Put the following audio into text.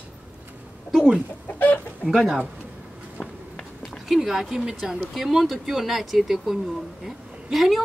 Tuguri. Nkanyaba. Lakini gaki emechando ki emonto ki one achete konyuoma, eh? Yaani.